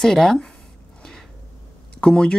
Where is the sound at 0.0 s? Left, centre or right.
Centre.